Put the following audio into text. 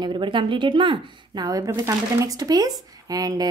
Everybody completed ma? Now everybody come to the next page and.